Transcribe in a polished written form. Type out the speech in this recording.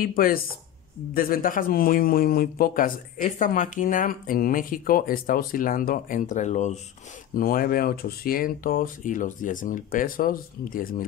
Pues desventajas muy, muy, muy pocas. Esta máquina en México está oscilando entre los 9,800 y los 10,000 pesos, 10,000.